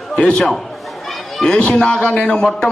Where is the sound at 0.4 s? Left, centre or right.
Centre.